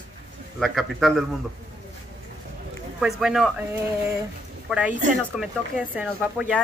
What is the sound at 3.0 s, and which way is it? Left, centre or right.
Speech, centre.